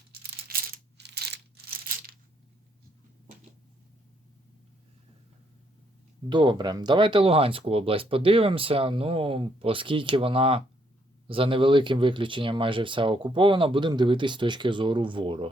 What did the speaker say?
Добре, давайте Луганську область подивимося. Ну, оскільки вона за невеликим виключенням майже вся окупована, будемо дивитись з точки зору ворога.